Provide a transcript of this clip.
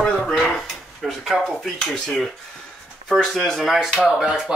Toilet room, there's a couple features here. First is a nice tile backsplash.